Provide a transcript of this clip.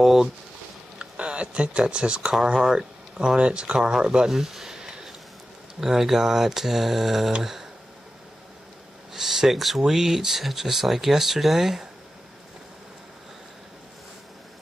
Old, I think that says Carhartt on it. It's a Carhartt button. I got 6 wheat, just like yesterday.